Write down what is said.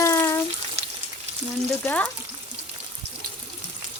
ముందుగా.